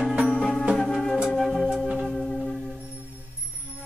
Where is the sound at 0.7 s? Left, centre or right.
Centre.